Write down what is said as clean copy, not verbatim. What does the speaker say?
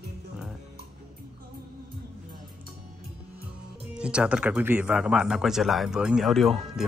Đấy. Xin chào tất cả quý vị và các bạn đã quay trở lại với Nghĩa Audio. Thì